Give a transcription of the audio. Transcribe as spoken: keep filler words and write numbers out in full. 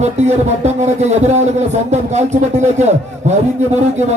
പൊട്ടിയൊരു പട്ടം കണക്ക് എതിരാളികളെ സ്വന്തം കാൽച്ചുവട്ടിലേക്ക് വരിഞ്ഞു മുറുക്കി.